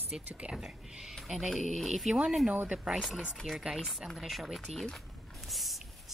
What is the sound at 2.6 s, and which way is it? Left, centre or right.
Speech, centre.